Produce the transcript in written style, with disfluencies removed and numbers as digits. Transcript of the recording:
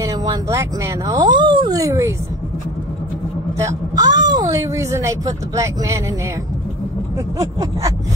And one black man. The only reason they put the black man in there.